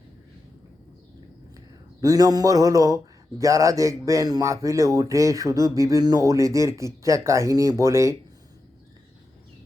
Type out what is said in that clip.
2 নম্বর হলো, যারা দেখবেন মাহফিলে উঠে শুধু বিভিন্ন অলিদের কিচ্ছা কাহিনী বলে।